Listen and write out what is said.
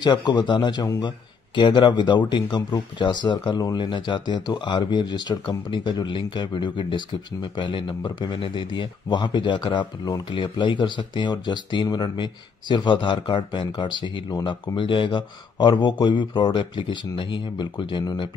आपको बताना चाहूँगा कि अगर आप without income proof 50,000 का लोन लेना चाहते हैं तो RBI registered company का जो लिंक है वीडियो के डिस्क्रिप्शन में पहले नंबर पे मैंने दे दिया है, वहां पे जाकर आप लोन के लिए अप्लाई कर सकते हैं और जस्ट 3 मिनट में सिर्फ आधार card, pan card से ही लोन आपको मिल जाएगा और वो कोई भी फ्रॉड एप्लीकेशन नहीं है, बिल्कुल जेन्युइन।